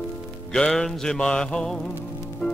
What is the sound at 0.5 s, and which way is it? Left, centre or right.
Music, centre.